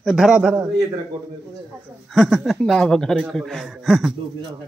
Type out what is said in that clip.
धरा, धरा। ये तेरा कोट मेरे को। ना बगा रे।